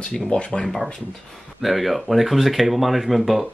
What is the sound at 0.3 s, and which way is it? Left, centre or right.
Speech, left.